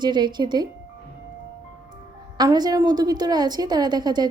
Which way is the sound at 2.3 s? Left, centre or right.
Centre.